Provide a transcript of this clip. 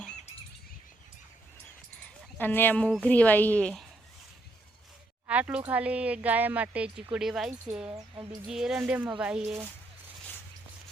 અને આ મોગરી વાઈએ. આટલું ખાલી ગાય માટે ચીકુડી વાઈ છે અને બીજી એરંડેમાં વાઈએ.